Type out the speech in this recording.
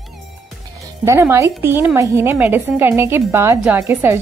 Then हमारी 3 महीने medicine करने के बाद जाके सर्जरी।